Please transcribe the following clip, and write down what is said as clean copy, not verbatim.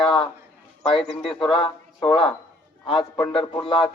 पायदिंडी सोहळा आज पंढरपूरला.